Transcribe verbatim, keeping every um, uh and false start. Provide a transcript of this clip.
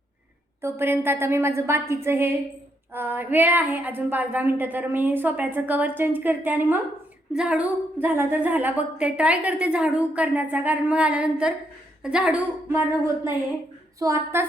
तोपर्यंत आता मी माझं बाकीचं हे अं, वेळ आहे अजून पाच दहा मिनटं, तर मी सोफ्याचं कवर चेंज करते आणि मग झाडू झाला तर झाला, बघते, ट्राय करते झाडू करण्याचा, कारण मग आल्यानंतर झाडू मारणं होत नाही आहे. सो आत्ताच.